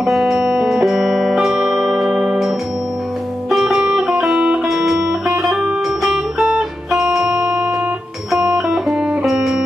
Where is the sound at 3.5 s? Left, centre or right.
Centre.